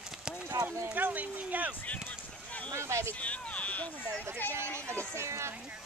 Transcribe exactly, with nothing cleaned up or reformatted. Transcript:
Go, Lindsay, go. Come on, baby. Look at Jamie. Look at Sarah.